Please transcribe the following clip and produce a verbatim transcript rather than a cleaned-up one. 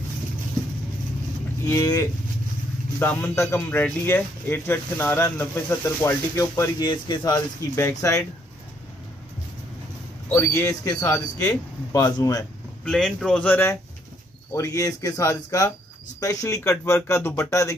ये दामन तक हम रेडी है, एट शर्ट किनारा नब्बे सत्तर क्वालिटी के ऊपर। ये इसके साथ इसकी बैक साइड और ये इसके साथ इसके बाजू हैं। प्लेन ट्राउजर है और ये इसके साथ इसका specially cut work का दुपट्टा।